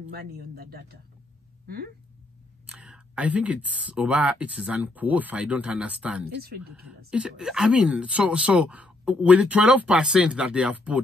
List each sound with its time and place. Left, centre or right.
0.1 s speech: right
2.6 s speech: centre